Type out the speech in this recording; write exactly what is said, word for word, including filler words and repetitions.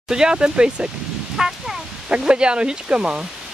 Co dělá ten pejsek? Takhle. Takhle dělá nožičkama.